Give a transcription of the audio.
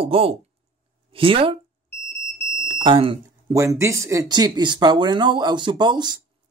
Go here, and when this chip is powering off, I suppose,